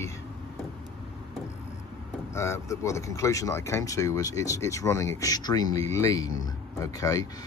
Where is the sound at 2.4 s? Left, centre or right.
Centre.